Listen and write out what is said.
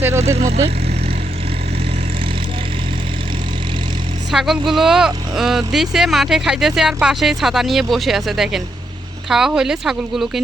রোদের মধ্যে ছাগলগুলো দিছে মাঠে খাইতেছে, আর পাশেই ছাতা নিয়ে বসে আছে। দেখেন খাওয়া হইলে ছাগলগুলোকে।